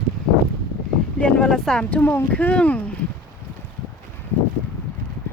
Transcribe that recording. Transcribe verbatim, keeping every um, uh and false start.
เรียนวันละสามชั่วโมงครึ่ง